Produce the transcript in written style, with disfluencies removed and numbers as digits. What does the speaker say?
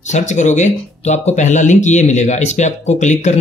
Search करोगे तो आपको पहला लिंक ये मिलेगा, इस पर आपको क्लिक करना।